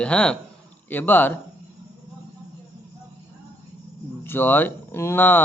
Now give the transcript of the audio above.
হ্যাঁ, এবার জয়নাল।